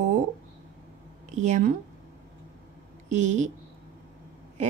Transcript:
O M E.